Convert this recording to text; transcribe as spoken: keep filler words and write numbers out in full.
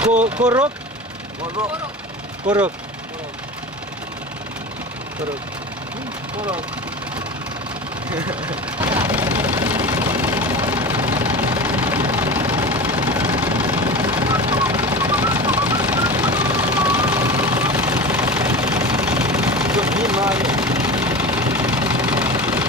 Ko korok? Korok. Korok. Korok. Korok.